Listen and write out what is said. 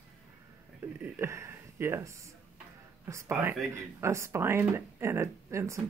Yes. A spine. I figured. A spine and some.